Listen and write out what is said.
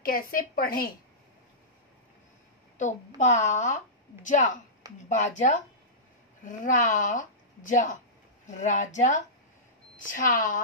कैसे पढ़ें? तो बा जा बाजा, रा जा राजा, छा।